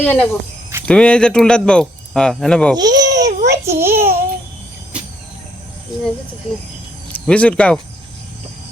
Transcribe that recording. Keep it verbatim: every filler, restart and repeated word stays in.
নেবো। তুমি এই যে টুলটাত বউ, হ্যাঁ এনে বউ। বুঝি। বিস্কুট খাও।